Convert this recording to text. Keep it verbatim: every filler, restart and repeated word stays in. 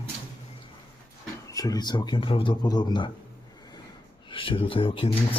Czyli całkiem prawdopodobne. Jeszcze tutaj okiennica.